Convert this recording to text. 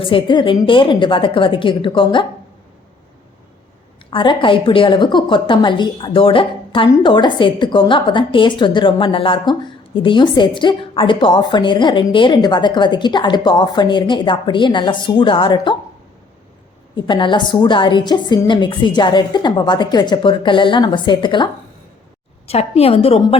சேர்த்து ரெண்டே ரெண்டு வதக்கு வதக்கிக்கிட்டுக்கோங்க. அரை கைப்பிடி அளவுக்கு கொத்தமல்லி அதோட தண்டோட சேர்த்துக்கோங்க. அப்போ தான் டேஸ்ட் வந்து ரொம்ப நல்லாயிருக்கும். இதையும் சேர்த்துட்டு அடுப்பு ஆஃப் பண்ணிடுங்க. ரெண்டே ரெண்டு வதக்கு வதக்கிட்டு அடுப்பு ஆஃப் பண்ணிடுங்க. இது அப்படியே நல்லா சூடு ஆறட்டும். இப்போ நல்லா சூடு ஆறிச்சு. சின்ன மிக்சி ஜார் எடுத்து நம்ம வதக்கி வச்ச பொருட்கள் எல்லாம் நம்ம சேர்த்துக்கலாம். சட்னியை வந்து ரொம்ப